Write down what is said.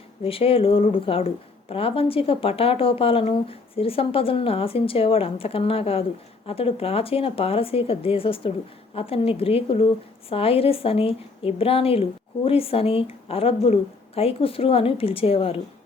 విషయలోలుడు కాడు. ప్రాపంచిక పటాటోపాలను, సిరిసంపదలను ఆశించేవాడు అంతకన్నా కాదు. అతడు ప్రాచీన పారసీక దేశస్థుడు. అతన్ని గ్రీకులు సాయిరస్ అని, ఇబ్రానీలు కూరిస్ అని, అరబ్బులు కైఖుస్రు అని పిలిచేవారు.